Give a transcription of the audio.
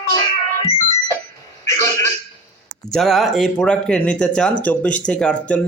যারা এই প্রোডাক্টটি নিতে চান 24 থেকে 48।